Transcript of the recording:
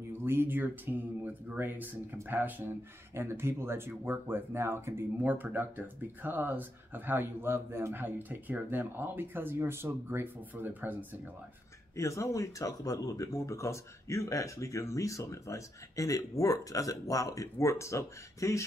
You lead your team with grace and compassion, and the people that you work with now can be more productive because of how you love them, how you take care of them, all because you're so grateful for their presence in your life. Yes, I want you to talk about it a little bit more because you've actually given me some advice and it worked. I said, wow, it worked. So can you